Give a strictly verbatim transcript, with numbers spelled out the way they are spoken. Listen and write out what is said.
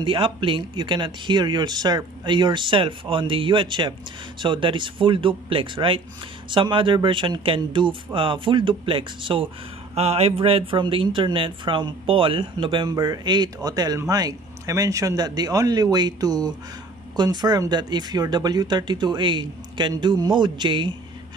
The uplink, you cannot hear yourself, yourself on the U H F. So that is full duplex, right? Some other version can do uh, full duplex. So uh, I've read from the internet from Paul, November eighth, Hotel Mike. I mentioned that the only way to confirm that if your W thirty-two A can do mode J,